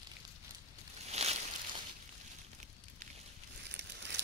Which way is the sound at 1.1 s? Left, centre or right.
Right.